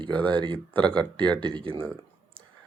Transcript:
അതായിരിക്കും ഇത്ര കട്ടിയായിട്ടിരിക്കുന്നത്.